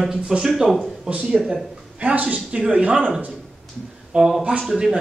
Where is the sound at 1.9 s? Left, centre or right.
Right.